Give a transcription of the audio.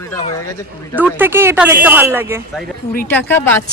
দূর থেকে এটা দেখতে ভালো লাগে। 20 টাকা।